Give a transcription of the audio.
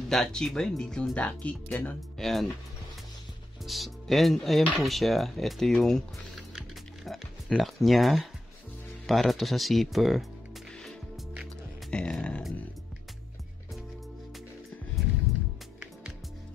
Dachi ba yun? Little Ducky, ganun. Ayan. Ayan po siya. Ito yung lock niya. Para to sa zipper. Ayan.